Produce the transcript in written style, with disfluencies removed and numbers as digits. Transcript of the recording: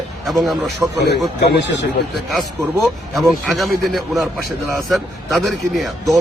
এবং আমরা সকলে ঐক্যমত্যের ভিত্তিতে কাজ করব এবং আগামী দিনে ওনার পাশে যারা আছেন তাদেরকে নিয়ে দল।